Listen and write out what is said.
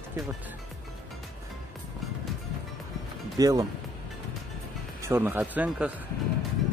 Такие вот в белом, черных оценках.